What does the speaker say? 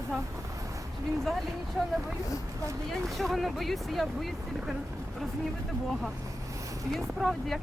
Що він взагалі нічого не боюся. Каже, я нічого не боюся, я боюсь тільки розгнівити Бога. І він справді, як